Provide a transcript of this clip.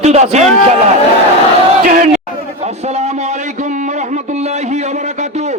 আছি ইনশাআল্লাহ। আসসালামু আলাইকুম রহমতুল্লাহি ওয়া বারাকাতুহু।